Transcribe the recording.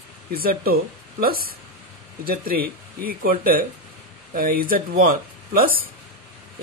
Z2 plus Z3 equal to Z1 plus.